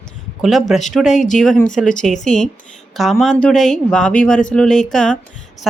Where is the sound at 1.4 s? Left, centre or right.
Centre.